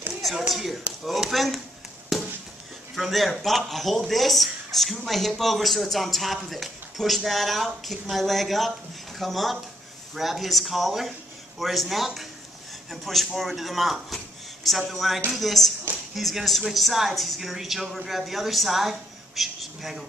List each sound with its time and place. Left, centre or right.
0.2 s speech: centre
2.1 s a sound: centre
3.0 s speech: centre